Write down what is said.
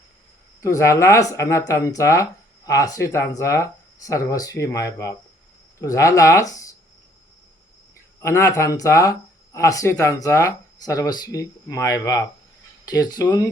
तू झालास अनाथांचा आश्रितांचा सर्वस्वी मायबाप. तू झालास अनाथांचा आश्रितांचा सर्वस्वी मायबाप. खेचून.